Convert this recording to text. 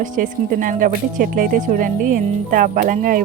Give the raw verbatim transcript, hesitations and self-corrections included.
చేసుకుంటున్నాను కాబట్టి చెట్లు అయితే చూడండి ఎంత బలంగా.